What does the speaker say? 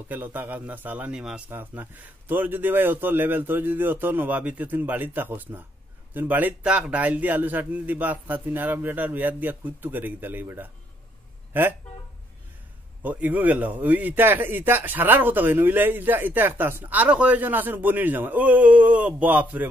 Local ওতা খাস না, চালানি মাছ খাস না। তোর যদি ভাই অত লেভেল, তোর যদি অত নবাবি, তে তুই বাড়িত থাকস না। তুই বাড়িত থাক, ডাইল দি আলু চাটনি দি ভাত খা, তুই আর বেটার বিয়াত গিয়া খুদ তুকারে কিতা লাগি বেটা? হ্যাঁ? ও, ইগু গেল। ওই ইতা সারার কথা কই না, ওইলা ইতা একটা আছে। আরো কয়জন আছইন বনির জামাই। ও বাপ রে।